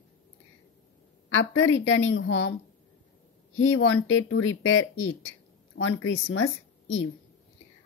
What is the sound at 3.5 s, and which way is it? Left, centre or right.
A woman's voice, left.